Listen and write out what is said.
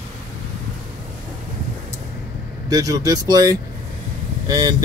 Digital display and